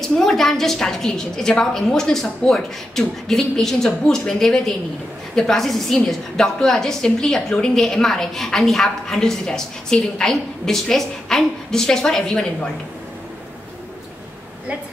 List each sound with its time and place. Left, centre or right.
0.0 s a woman's voice: centre